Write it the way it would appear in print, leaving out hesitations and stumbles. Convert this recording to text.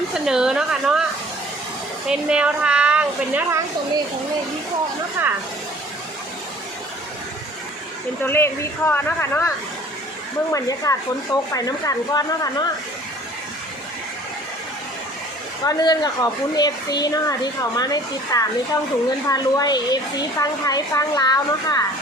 เสนอเนาะค่ะเนาะ เป็นแนวทางตัวเลขของเลขวิเคราะห์เนาะค่ะ เป็นตัวเลขวิเคราะห์เนาะค่ะเนาะ เบื้องบรรยากาศฝนตกไปน้ำกันก่อนเนาะค่ะเนาะ ก็เนื่อนกับขอบคุณ FC เนาะค่ะที่เข้ามาในติดตามในช่องถุงเงินพารวย FC ฟังไทยฟังลาวเนาะค่ะ